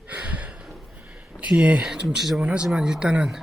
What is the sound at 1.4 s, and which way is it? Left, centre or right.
Speech, right.